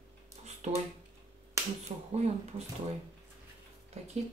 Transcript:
Пустой. Он сухой, он пустой. Такие.